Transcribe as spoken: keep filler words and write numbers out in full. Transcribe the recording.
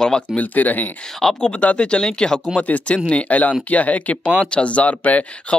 वक्त मिलते रहें। आपको बताते चलें कि हुकूमत सिंध ने ऐलान किया है कि पाँच हज़ार रुपये।